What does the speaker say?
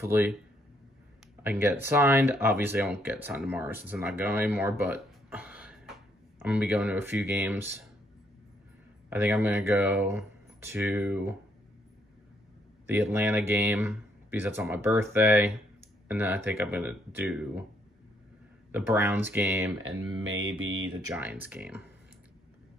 Hopefully I can get it signed. Obviously, I won't get signed tomorrow since I'm not going anymore, but I'm going to be going to a few games. I think I'm going to go to the Atlanta game because that's on my birthday. And then I think I'm going to do the Browns game and maybe the Giants game.